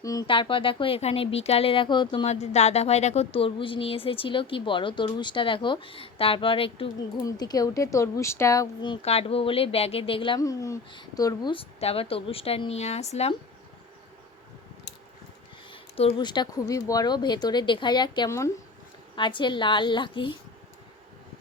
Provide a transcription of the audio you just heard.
তারপর দেখো এখানে বিকালে দেখো তোমাদের দাদাভাই দেখো তরমুজ নিয়ে এসেছিলো, কি বড় তরমুজটা দেখো। তারপর একটু ঘুম থেকে উঠে তরমুজটা কাটবো বলে ব্যাগে দেখলাম তরমুজ, তারপর তরমুজটা নিয়ে আসলাম। তরমুজটা খুবই বড়, ভেতরে দেখা যাক কেমন আছে, লাল লাকি।